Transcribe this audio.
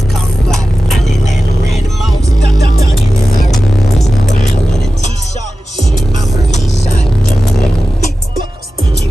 Call the block. I didn't have the red mouse. Duck, duck, duck in his ear. Ride with a T-shirt. I heard he shot. Big bucks. He